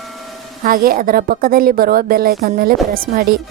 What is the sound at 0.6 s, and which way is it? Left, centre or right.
A woman's voice, right.